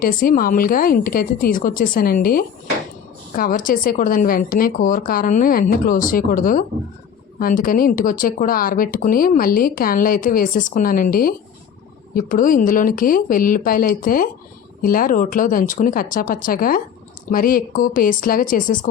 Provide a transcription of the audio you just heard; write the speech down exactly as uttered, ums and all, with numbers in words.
పెట్టేసి మామూలుగా ఇంటికైతే తీసుకొచ్చేసానండి. కవర్ చేసేయకూడదండి వెంటనే, కూర కారాన్ని వెంటనే క్లోజ్ చేయకూడదు. అందుకని ఇంటికి వచ్చాక కూడా ఆరబెట్టుకుని మళ్ళీ క్యాన్లో అయితే వేసేసుకున్నానండి. ఇప్పుడు ఇందులోనికి వెల్లుల్లిపాయలు అయితే ఇలా రోట్లో దంచుకుని కచ్చా పచ్చగా, మరీ ఎక్కువ పేస్ట్ లాగా చేసేసుకో.